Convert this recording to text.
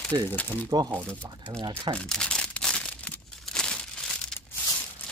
这个咱们装好的，打开大家看一下。